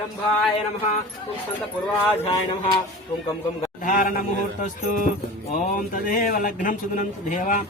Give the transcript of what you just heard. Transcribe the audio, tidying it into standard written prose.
రంభాయ నమః. ఓం స్కంద పూర్వాజాయ నమః. ఓం కం కం ధారణ ముహూర్తస్తు. ఓం తదేవ లగ్నం సుదినం దేవ.